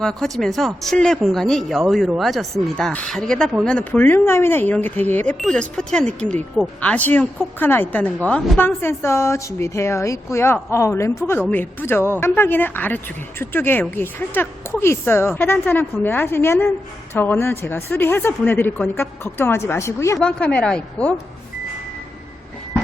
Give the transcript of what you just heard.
커지면서 실내 공간이 여유로워졌습니다. 이렇게 딱 보면 볼륨감이나 이런 게 되게 예쁘죠. 스포티한 느낌도 있고 아쉬운 콕 하나 있다는 거. 후방 센서 준비되어 있고요. 램프가 너무 예쁘죠. 깜빡이는 아래쪽에 저쪽에 여기 살짝 콕이 있어요. 해당 차량 구매하시면은 저거는 제가 수리해서 보내드릴 거니까 걱정하지 마시고요. 후방 카메라 있고.